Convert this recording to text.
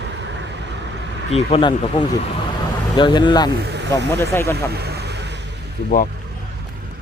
พี่คนนั้นก็คงสิ เดี๋ยวเห็นร้านซ่อมมอเตอร์ไซค์ก่อนครับ สิบอก